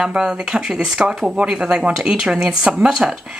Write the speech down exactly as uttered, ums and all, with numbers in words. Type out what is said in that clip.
Number, their country, their Skype, or whatever they want to enter, and then submit it.